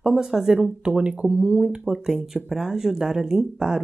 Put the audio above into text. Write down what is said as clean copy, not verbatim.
Vamos fazer um tônico muito potente para ajudar a limpar.